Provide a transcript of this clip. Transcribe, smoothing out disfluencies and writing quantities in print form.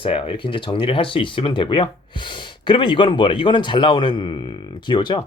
이렇게 이제 정리를 할 수 있으면 되고요. 그러면 이거는 뭐라? 이거는 잘 나오는 기호죠?